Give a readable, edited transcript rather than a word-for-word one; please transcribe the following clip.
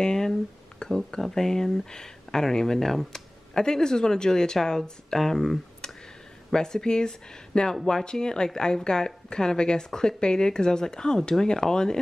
Coq au vin, I don't even know. I think this was one of Julia Child's recipes. Now, watching it, like, I've got kind of, I guess, clickbaited because I was like, oh, doing it all in the